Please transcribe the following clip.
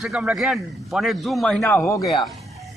से कम रखे 1.75 महीना हो गया।